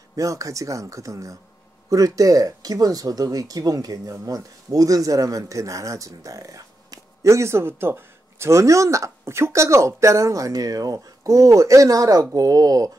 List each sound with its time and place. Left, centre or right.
0.1 s speech: right